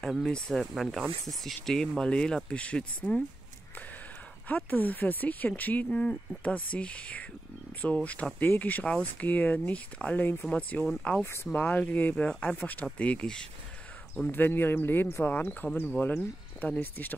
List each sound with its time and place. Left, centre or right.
0.2 s speech: centre
1.4 s speech: centre
4.5 s speech: left; by 13.5 s centre
14.3 s speech: left